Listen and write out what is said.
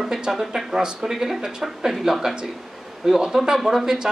বরফের চাদরটা ক্রস করে গেলে একটা ছোট্ট হিলক আছে, ওই অতটা বরফের।